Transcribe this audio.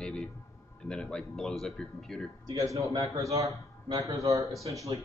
Maybe, and then it like blows up your computer. Do you guys know what macros are? Macros are essentially